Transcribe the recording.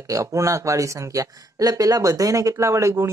કે અપૂર્ણાંક વાળી સંખ્યા. એટલે પેલા બધાને કેટલા વડે ગુણીએ?